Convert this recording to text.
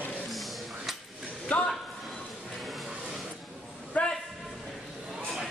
Start. Press.